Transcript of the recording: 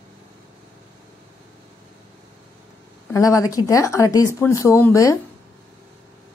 நல்லா வதக்கிட்டேன். அரை டீஸ்பூன் சோம்பு.